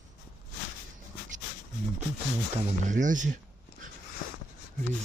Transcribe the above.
Ну, тут вон там вон грязі.